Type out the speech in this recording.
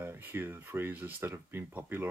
Hear phrases that have been popular.